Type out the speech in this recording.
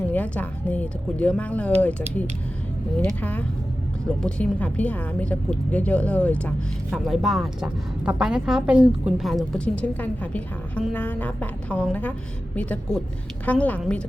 อย่างเงี้ยจ้ะนี่ตะกรุดเยอะมากเลยจ้ะพี่อย่างนี้นะคะ หลวงปู่ทิมค่ะพี่หามีตะกรุดเยอะๆเลยจ้ะ300 บาทจ้ะต่อไปนะคะเป็นขุนแผนหลวงปู่ทิมเช่นกันค่ะพี่ขาข้างหน้านะแปะทองนะคะ มีตะกรุดข้างหลังมีตะ